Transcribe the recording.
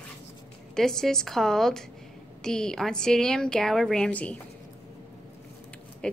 This is called the Oncidium Gower Ramsey.